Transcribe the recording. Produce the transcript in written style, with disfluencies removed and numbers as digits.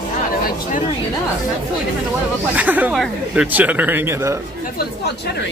Yeah, they're like cheddaring it up. That's totally different than what it looked like before. They're cheddaring it up. That's what it's called, cheddaring.